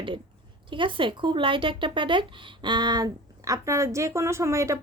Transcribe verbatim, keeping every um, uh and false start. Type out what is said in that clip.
ঠিক আছে, খুব লাইট একটা প্যাডেড। আপনারা যে কোনো সময় এটা।